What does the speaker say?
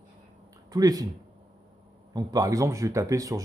Tous les films. Donc par exemple, je vais taper sur